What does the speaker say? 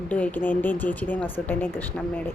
Food കഴിക്കുന്നത്, എന്റെയും ചേച്ചിയുടെയും വസൂട്ടന്റെയും കൃഷ്ണമ്മയുടെയും.